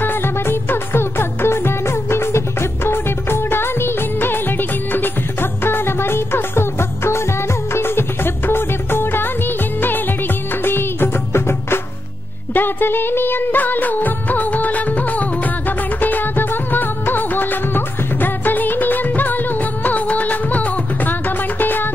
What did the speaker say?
మరి పక్కు పక్కున నవ్వింది, ఎప్పుడెప్పుడా నీ ఎన్నేలడిగింది. పక్కాల మరి పక్కు పక్కున నవ్వింది, ఎప్పుడెప్పుడా నీ ఎన్నేలడిగింది. దాచలేని అందాలు అమ్మో ఓలమ్మో, ఆగమంటే ఆగవమ్మ అమ్మో ఓలమ్మో. దాచలేని అందాలు అమ్మో ఓలమ్మో, ఆగమంటే.